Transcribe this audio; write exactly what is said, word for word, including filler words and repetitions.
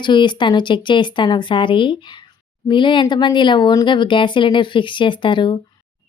చూపిస్తాను, చెక్ చేయిస్తాను ఒకసారి. మీలో ఎంతమంది ఇలా ఓన్గా gas cylinder fix చేస్తారు?